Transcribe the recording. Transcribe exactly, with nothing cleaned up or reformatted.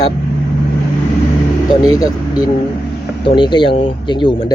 ครับ ตัวนี้ก็ดินตรงนี้ก็ยังยังอยู่เหมือนเดิม